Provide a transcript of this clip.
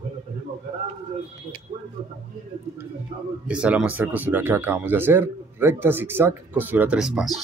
Esta es la muestra de costura que acabamos de hacer. Recta, zigzag, costura tres pasos.